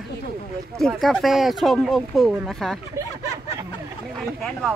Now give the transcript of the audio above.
จิบกาแฟชมองค์ปู่นะคะ